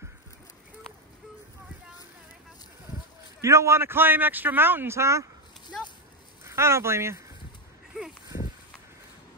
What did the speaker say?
Too far down that I have to go all the way back. You don't want to climb extra mountains, huh? Nope. I don't blame you.